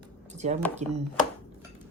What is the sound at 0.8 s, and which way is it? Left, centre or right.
Speech, right.